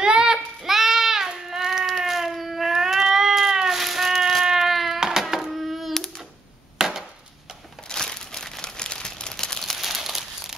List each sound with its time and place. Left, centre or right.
0.0 s child singing: centre
0.6 s a sound: centre
7.9 s crumpling: centre
9.8 s crumpling: centre